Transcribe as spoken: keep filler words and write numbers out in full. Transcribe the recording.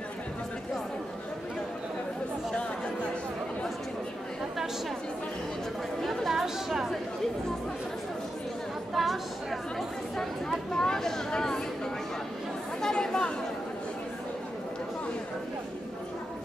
Наташа, Наташа, Наташа, Наташа, Наталья Ивановна.